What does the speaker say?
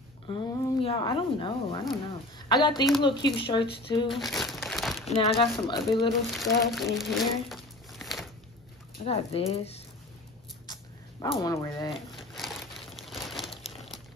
Y'all, I don't know. I got these little cute shirts too. Now I got some other little stuff in here. I got this. I don't want to wear that.